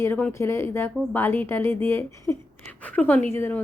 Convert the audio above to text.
এরকম খেলে দেখো বালি টালি দিয়ে পুরো নিজেদের।